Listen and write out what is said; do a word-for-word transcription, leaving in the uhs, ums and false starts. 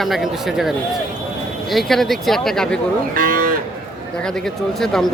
আমরা কিন্তু সে জায়গায় রয়েছি। এইখানে দেখছি একটা গাভী গরু দেখা দেখে চলছে দাম।